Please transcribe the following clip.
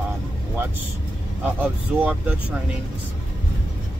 Watch, absorb the trainings.